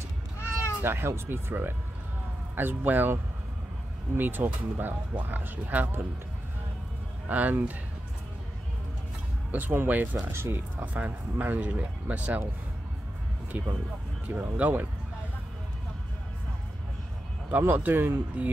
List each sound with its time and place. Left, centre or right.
0.4 s cat: left
0.8 s speech: right
4.2 s speech: right
7.2 s speech: right
9.5 s speech: right
10.8 s speech: right
14.2 s speech: right
17.5 s speech: right